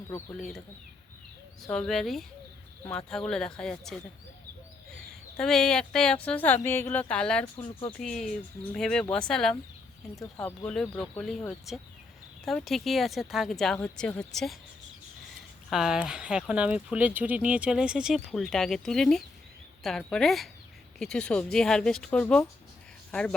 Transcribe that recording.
Broccoli দেখুন, সবেরই মাথাগুলো দেখা যাচ্ছে দেখুন। তবে এই একটাই আফসোস, আমি এগুলো কালার ফুলকপি ভেবে বসালাম, কিন্তু সবগুলোই ব্রোকলি হচ্ছে। তবে ঠিকই আছে, থাক, যা হচ্ছে হচ্ছে। আর এখন আমি ফুলের ঝুড়ি নিয়ে চলে এসেছি, ফুলটা আগে তুলে নিই, তারপরে কিছু সবজি হারভেস্ট করব। আর।